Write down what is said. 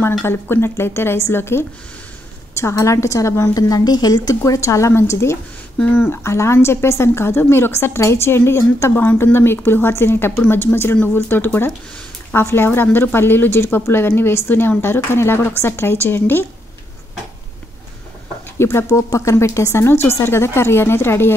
మనం కలుపుకున్నట్లయితే రైస్లోకి చాలా అంటే చాలా బాగుంటుందండి. హెల్త్కి కూడా చాలా మంచిది. అలా అని చెప్పేసి అని కాదు, మీరు ఒకసారి ట్రై చేయండి, ఎంత బాగుంటుందో. మీకు పులిహోర తినేటప్పుడు మధ్య మధ్యలో నువ్వులతోటి కూడా ఆ ఫ్లేవర్, అందరూ పల్లీలు జీడిపప్పులు అవన్నీ వేస్తూనే ఉంటారు, కానీ ఇలా కూడా ఒకసారి ట్రై చేయండి. ఇప్పుడు ఆ పోపు పక్కన పెట్టేశాను. చూసారు కదా, కర్రీ అనేది రెడీ.